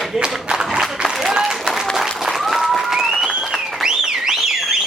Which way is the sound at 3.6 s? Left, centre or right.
Centre.